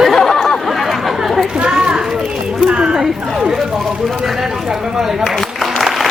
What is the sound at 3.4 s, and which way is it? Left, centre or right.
Speech, centre.